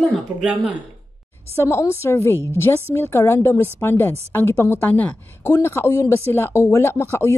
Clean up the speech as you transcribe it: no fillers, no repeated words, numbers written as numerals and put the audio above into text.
Mga programa. Sa maong survey, 10,000 ka random respondents ang gipangutana kung nakauyon ba sila o wala makauyon.